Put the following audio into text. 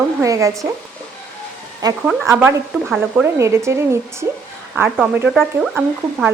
হয়ে গেছে। এখন আবার একটু ভালো করে নেড়ে চেড়ে নিচ্ছি। আর টমেটোটাকেও আমি খুব ভালো।